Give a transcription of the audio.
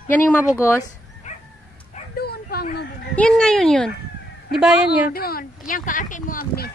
Yan yung mabugos. Doon pa ang mabugos. Yan nga yun yun. Di ba yan yan? Doon. Yan kaate mo, Agnes.